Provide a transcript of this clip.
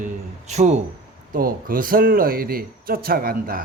추 또 거슬러 이리 쫓아간다.